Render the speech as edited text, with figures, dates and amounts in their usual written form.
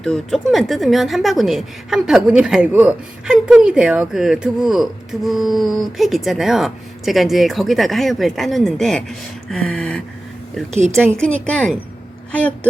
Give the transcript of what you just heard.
또 조금만 뜯으면 한 바구니 말고 한 통이 돼요. 그 두부 팩 있잖아요. 제가 이제 거기다가 하엽을 따놓는데, 이렇게 입장이 크니까 하엽도.